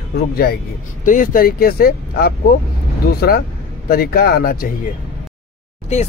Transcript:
रुक जाएगी। तो इस तरीके से आपको दूसरा तरीका आना चाहिए।